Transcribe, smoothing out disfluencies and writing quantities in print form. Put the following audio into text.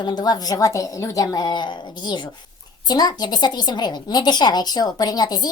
Рекомендував вживати людям в їжу. Ціна 58 гривень. Не дешева, якщо порівняти з